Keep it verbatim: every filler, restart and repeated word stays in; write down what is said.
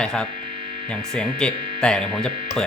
ครับ อย่างเสียงเกะแตกเนี่ยผมจะเปิด